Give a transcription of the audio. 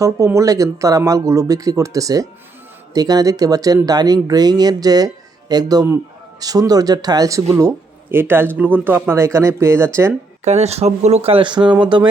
স্বল্প মূল্যে কিন্তু তারা মালগুলো বিক্রি করতেছে। তো এখানে দেখতে পাচ্ছেন ডাইনিং ড্রয়িংয়ের যে একদম সুন্দর যে টাইলসগুলো, এই টাইলসগুলো কিন্তু আপনারা এখানে পেয়ে যাচ্ছেন। এখানে সবগুলো কালেকশনের মাধ্যমে।